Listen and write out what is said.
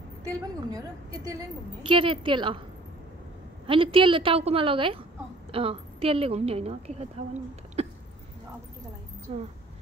तेल पनि घुम्ने हो र? ए, तेलले पनि घुम्ने? के अरे तेल? अँ होइन, तेल टाउकोमा लगायो। अँ, तेलले घुम्ने होइन के थाहा भएन त। अब के को लागि? अँ।